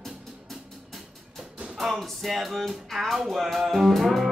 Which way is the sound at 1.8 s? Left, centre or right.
Centre.